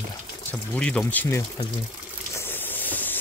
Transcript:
참 물이 넘치네요. 아주.